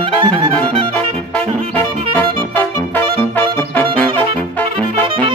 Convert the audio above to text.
(no speech)